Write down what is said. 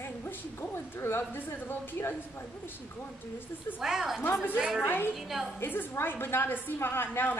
Dang, what's she going through? Just as a little kid, I used to be like, what is she going through? Is this Wow, Mom, is this right? You know, Is this right? But now to see my aunt now,